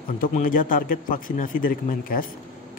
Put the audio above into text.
Untuk mengejar target vaksinasi dari Kemenkes,